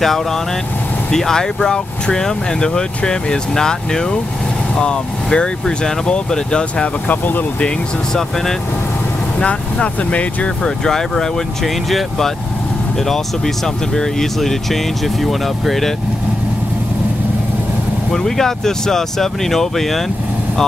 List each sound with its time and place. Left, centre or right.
1.1 s speech: centre
7.1 s speech: left
9.4 s speech: centre
10.9 s speech: centre
13.9 s speech: centre
18.1 s speech: centre